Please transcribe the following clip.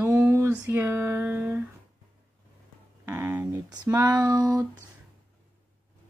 Nose here and its mouth.